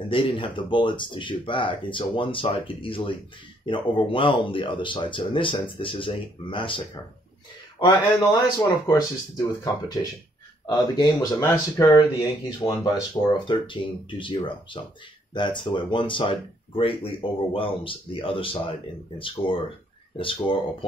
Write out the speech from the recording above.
And they didn't have the bullets to shoot back. And so one side could easily, overwhelm the other side. So in this sense, this is a massacre. All right, and the last one, of course, is to do with competition. The game was a massacre. The Yankees won by a score of 13-0. So that's the way one side greatly overwhelms the other side in a score or